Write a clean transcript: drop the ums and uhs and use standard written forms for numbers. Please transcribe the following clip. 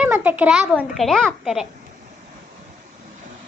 ಮತ್ತು ಕ್ರ್ಯಾಬ್ ಒಂದು ಕಡೆ ಹಾಕ್ತಾರೆ.